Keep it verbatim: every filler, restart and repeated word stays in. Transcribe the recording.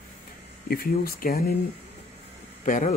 If you scan in parallel.